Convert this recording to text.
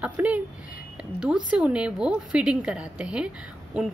अपने दूध से उन्हें वो फीडिंग कराते हैं।